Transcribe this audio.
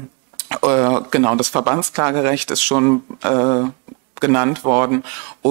Genau, das Verbandsklagerecht ist schon genannt worden.